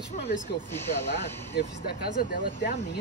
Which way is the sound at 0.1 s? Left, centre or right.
Left.